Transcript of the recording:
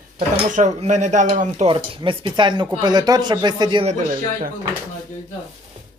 Тому що ми не дали вам торт. Ми спеціально купили торт, щоб ви сиділи дивилися. Пили з Надією, да.